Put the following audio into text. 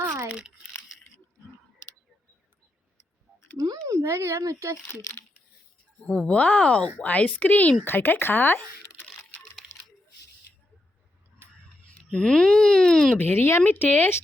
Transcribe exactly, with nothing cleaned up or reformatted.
Mmm, very yummy, tasty. Wow, ice cream খাই খাই খাই। হুম, very yummy taste.